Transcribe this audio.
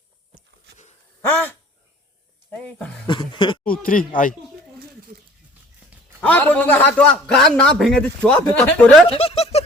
হ্যাঁ। 2 3 I. আমার বন্ধুকে হাত গান না ভেঙে দিচ্ছ বুকাত করে।